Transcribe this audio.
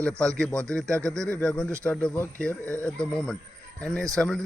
पालखी भोंवतली, त्या खातीर we are going to start the work here at the moment and.